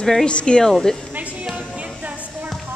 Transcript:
Very skilled. Make sure y'all get the score.